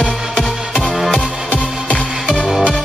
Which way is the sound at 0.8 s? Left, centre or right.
Centre.